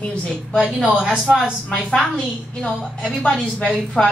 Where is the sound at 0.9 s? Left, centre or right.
Centre.